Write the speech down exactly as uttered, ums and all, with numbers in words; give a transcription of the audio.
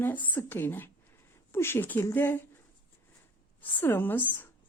Sık iğne. Bu şekilde sıramız.